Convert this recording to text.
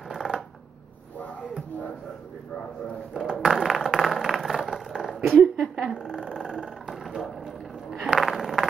Wow, that's a big rock.